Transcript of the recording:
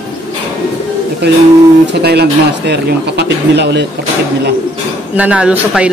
Ito yung sa Thailand Master, yung kapatid nila ulit, kapatid nila. Nanalo sa Thailand.